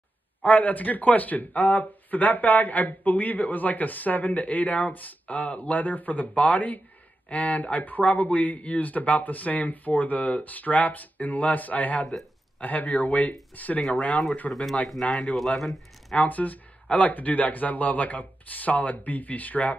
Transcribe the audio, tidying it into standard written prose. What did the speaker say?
All right, that's a good question. For that bag, I believe it was like a 7 to 8 ounce leather for the body, and I probably used about the same for the straps, unless I had a heavier weight sitting around, which would have been like 9 to 11 ounces. I like to do that because I love like a solid beefy strap.